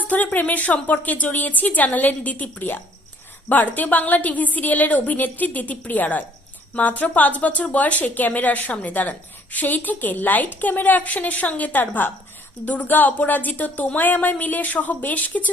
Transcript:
ধরে প্রেমের সম্পর্কে জড়িয়েছি, জানালেন দিতিপ্রিয়া। ভারতীয় বাংলা টিভি সিরিয়ালের অভিনেত্রী দিতিপ্রিয়া রয় মাত্র 5 বছর বয়সে ক্যামেরার সামনে দাঁড়ান। সেই থেকে লাইট ক্যামেরা অ্যাকশনের সঙ্গে তার ভাব। দুর্গা অপরাজিত, তোমায় আমায় মিলে সহ বেশ কিছু।